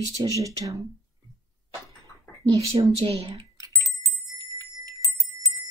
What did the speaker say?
Życzę. Niech się dzieje.